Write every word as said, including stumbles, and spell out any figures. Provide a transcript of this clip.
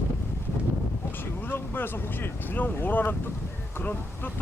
혹시 의정부에서 혹시 준영 오라는 뜻 그런 뜻.